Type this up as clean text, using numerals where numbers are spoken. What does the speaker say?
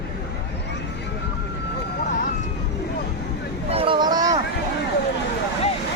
வாடா.